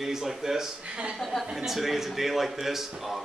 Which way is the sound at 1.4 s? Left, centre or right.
Centre.